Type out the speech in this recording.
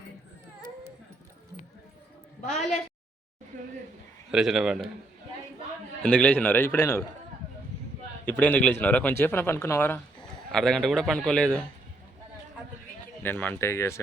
రే చిన్నపండు, ఎందుకు లేచినారా ఇప్పుడే నువ్వు? ఇప్పుడే ఎందుకు లేచినారా? కొంచెంసేపు పండుకున్నావారా? అర్ధగంట కూడా పండుకోలేదు. నేను మంట చేసి.